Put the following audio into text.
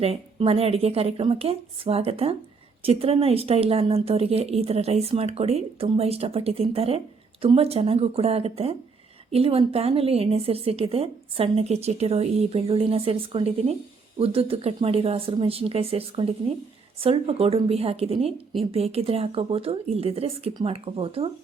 ಮನೆ ಅಡುಗೆ ಕಾರ್ಯಕ್ರಮಕ್ಕೆ ಸ್ವಾಗತ. ಚಿತ್ರಾನ್ನ ಇಷ್ಟ ಇಲ್ಲ ಅನ್ನೋಂಥವ್ರಿಗೆ ಈ ಥರ ರೈಸ್ ಮಾಡಿಕೊಡಿ, ತುಂಬ ಇಷ್ಟಪಟ್ಟು ತಿಂತಾರೆ, ತುಂಬ ಚೆನ್ನಾಗೂ ಕೂಡ ಆಗುತ್ತೆ. ಇಲ್ಲಿ ಒಂದು ಪ್ಯಾನಲ್ಲಿ ಎಣ್ಣೆ ಸೇರಿಸಿಟ್ಟಿದ್ದೆ. ಸಣ್ಣಗೆ ಹೆಚ್ಚಿಟ್ಟಿರೋ ಈ ಬೆಳ್ಳುಳ್ಳಿನ ಸೇರಿಸ್ಕೊಂಡಿದ್ದೀನಿ. ಉದ್ದುದ್ದು ಕಟ್ ಮಾಡಿರೋ ಹಸಿರು ಮೆಣಸಿನ್ಕಾಯಿ ಸೇರಿಸ್ಕೊಂಡಿದ್ದೀನಿ. ಸ್ವಲ್ಪ ಗೋಡಂಬಿ ಹಾಕಿದ್ದೀನಿ. ನೀವು ಬೇಕಿದ್ದರೆ ಹಾಕೋಬೋದು, ಇಲ್ದಿದ್ರೆ ಸ್ಕಿಪ್ ಮಾಡ್ಕೋಬೋದು.